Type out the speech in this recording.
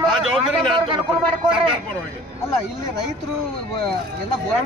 ಆ ಜವಾಬ್ದಾರಿ ನಾನು ತಗೋತೀನಿ ಸರ್ಕಾರ ಪರವಾಗಿ. ಅಲ್ಲ, ಇಲ್ಲಿ ರೈತರು ಎಲ್ಲ ಹೋರಾಟ.